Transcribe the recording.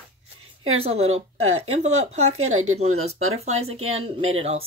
Here's a little envelope pocket. I did one of those butterflies again, made it all